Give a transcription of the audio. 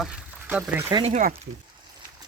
તો બ્રેકે નહીં વાગતી.